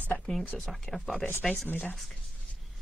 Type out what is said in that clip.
Step me because it's like I've got a bit of space on my desk.